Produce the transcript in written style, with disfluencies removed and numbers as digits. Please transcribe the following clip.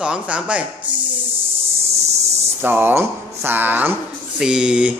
2 3ไป2 3 4